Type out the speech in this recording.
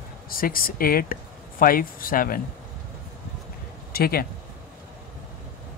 6857, ठीक है।